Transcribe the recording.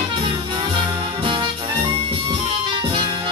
(no speech)